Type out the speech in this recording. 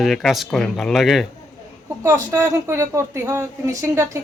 যে কাজ করেন, ভালো লাগে? খুব কষ্ট এখন করে করতে হয়, মেশিনটা ঠিক।